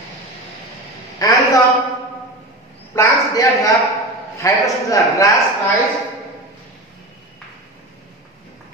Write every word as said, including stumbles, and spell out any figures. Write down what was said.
And the plants that have phytosystems are grass, rice.